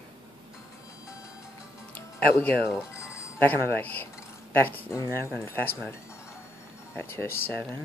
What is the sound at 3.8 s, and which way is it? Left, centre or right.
Speech, left.